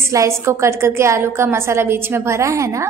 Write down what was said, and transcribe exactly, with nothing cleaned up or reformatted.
Slice को cut करके आलू का मसाला बीच में भरा है ना।